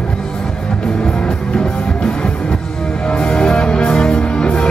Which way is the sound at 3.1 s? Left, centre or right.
Left.